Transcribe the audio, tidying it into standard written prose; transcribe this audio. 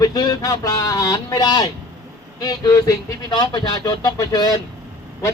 ไปซื้อข้าวปลาอาหารไม่ได้ นี่คือสิ่งที่พี่น้องประชาชนต้องเผชิญ